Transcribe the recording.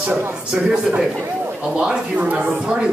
So here's the thing. A lot of you remember Party.